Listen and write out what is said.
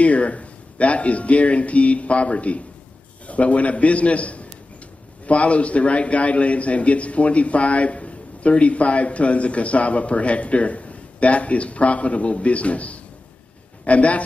Year, that is guaranteed poverty. But when a business follows the right guidelines and gets 25, 35 tons of cassava per hectare, that is profitable business. And that's